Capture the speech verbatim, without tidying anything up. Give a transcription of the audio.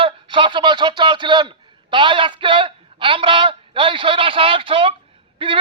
সবসময় সোচ্চার ছিলেন। তাই আজকে আমরা এই স্বৈরাশাসক পৃথিবী।